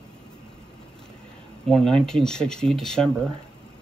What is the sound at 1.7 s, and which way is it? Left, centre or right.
Speech, centre.